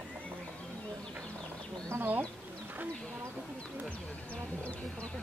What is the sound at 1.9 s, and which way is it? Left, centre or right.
Bee, right.